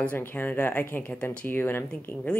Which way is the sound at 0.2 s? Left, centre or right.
Left.